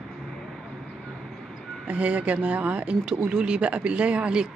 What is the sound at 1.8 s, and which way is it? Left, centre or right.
Speech, right.